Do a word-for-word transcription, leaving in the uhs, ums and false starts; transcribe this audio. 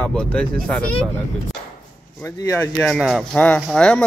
होता है इसे सारा सारा कुछ। जी आशियाना, हाँ आया।